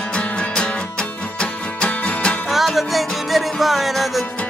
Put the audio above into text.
All the things you did before and other.